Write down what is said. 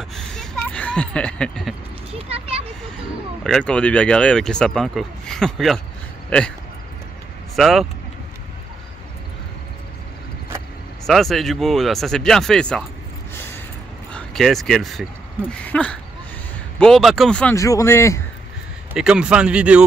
Je vais pas faire des photos. Regarde comment on est bien garé avec les sapins, quoi. Regarde. Eh. Ça c'est du beau, ça c'est bien fait, ça. Qu'est-ce qu'elle fait? Bon, bah comme fin de journée et comme fin de vidéo.